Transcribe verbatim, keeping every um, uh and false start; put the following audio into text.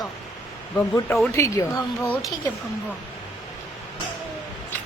ભંભૂટો ઉઠી ગયો. ભંભો ઉઠી ગયો, ભંભો.